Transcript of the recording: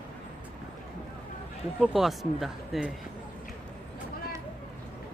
못 볼 것 같습니다. 네.